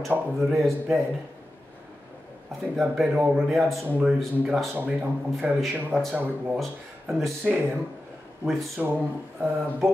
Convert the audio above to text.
Top of the raised bed. I think that bed already had some leaves and grass on it. I'm fairly sure that's how it was. And the same with some.